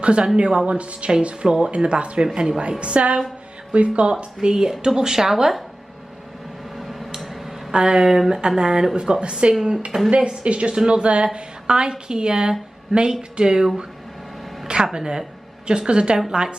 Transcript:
Because I knew I wanted to change the floor in the bathroom anyway. So we've got the double shower, and then we've got the sink, and this is just another IKEA Makedo cabinet, just because I don't like